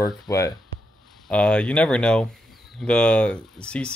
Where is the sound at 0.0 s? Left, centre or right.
Centre.